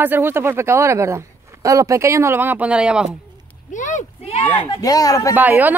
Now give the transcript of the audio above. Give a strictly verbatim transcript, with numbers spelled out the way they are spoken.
A ser justo por pecadores, ¿verdad? A los pequeños no lo van a poner ahí abajo. Bien. Bien, bien a los pequeños. Va, yo no.